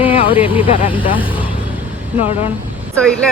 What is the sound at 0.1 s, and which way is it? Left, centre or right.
Vehicle, centre.